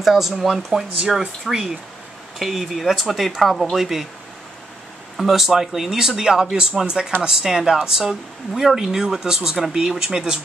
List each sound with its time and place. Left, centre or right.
0.0 s speech: centre
5.1 s speech: centre